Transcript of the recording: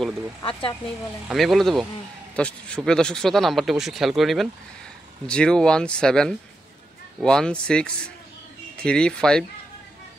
বলে দেবো। আচ্ছা, আপনিই বলেন। আমি বলে দেবো। তো সুপ্রিয় দর্শক শ্রোতা, নাম্বারটি অবশ্যই খেয়াল করে নেবেন, 0171635।